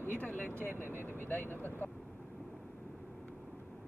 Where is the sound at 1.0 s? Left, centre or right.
Left.